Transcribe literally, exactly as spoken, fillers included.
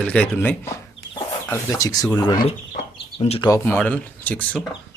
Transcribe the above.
అవుతున్నాయి. అలాగే చిక్స్ కూడా చూడండి, మంచి top model chicks.